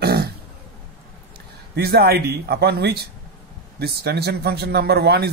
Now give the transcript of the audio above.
This is the ID upon which this transition function number 1 is.